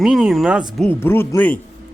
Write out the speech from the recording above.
Алюміній в нас був брудний.